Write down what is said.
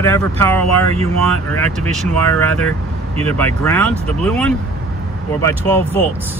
Whatever power wire you want, or activation wire rather, either by ground, the blue one, or by 12 volts.